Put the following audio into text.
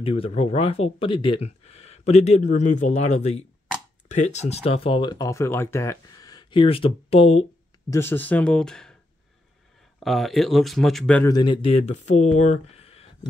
Do with the whole rifle, but it didn't. But it did remove a lot of the pits and stuff off it like that. Here's the bolt disassembled. It looks much better than it did before.